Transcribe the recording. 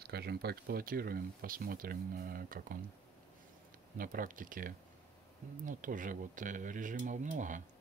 Скажем, поэксплуатируем, посмотрим, как он на практике. Ну, тоже вот режимов много.